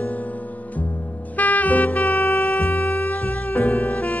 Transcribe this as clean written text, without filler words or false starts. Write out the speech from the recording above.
(no speech)